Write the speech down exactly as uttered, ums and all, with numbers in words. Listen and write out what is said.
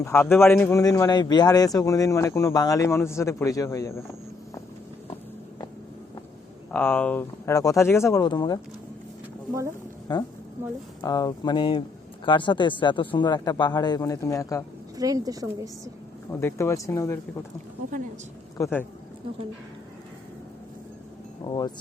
ভাবতে পারিনি কোনোদিন মানে এই বিহারে এসেও কোনোদিন মানে কোনো বাঙালি মানুষের সাথে পরিচয় হয়ে যাবে। আর একটা কথা জিজ্ঞাসা করবো তোমাকে? বলো। হ্যাঁ। বলো। আহ, মানে কার সাথে এসছো এত সুন্দর একটা পাহাড়ে, মানে তুমি একা? ফ্রেন্ডদের সঙ্গে এসেছি। ও, দেখতে পাচ্ছি না ওদেরকে কোথাও। ওখানে আছে। কোথায়? ওখানে। ও।